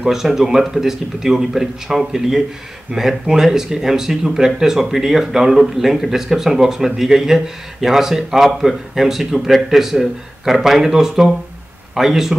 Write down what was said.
Question जो मध्य प्रदेश की प्रतियोगी परीक्षाओं के लिए महत्वपूर्ण है। इसके MCQ practice और PDF download link description box में दी गई है, यहाँ से आप MCQ practice कर पाएंगे। दोस्तों आइए शुरू।